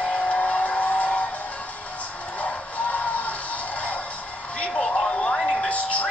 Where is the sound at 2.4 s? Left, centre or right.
Left.